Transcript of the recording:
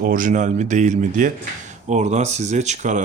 Orijinal mi değil mi diye oradan size çıkar.